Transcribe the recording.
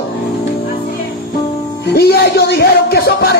Y ellos dijeron que eso parece.